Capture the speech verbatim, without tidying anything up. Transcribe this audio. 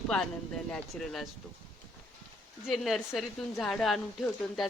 आनंद natural असतो. जे नर्सरीतून झाडं आणून ठेवतो आणि त्या.